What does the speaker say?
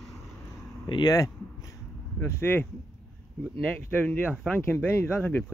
But yeah, let's see, next down there, Frank and Benny's, that's a good place.